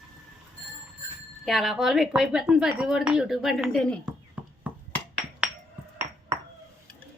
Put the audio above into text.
ఎలా కోలం ఎక్కువైపోతుంది ప్రతి వాడికి యూట్యూబ్ అంటుంటేనే.